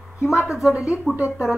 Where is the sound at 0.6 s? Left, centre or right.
Centre.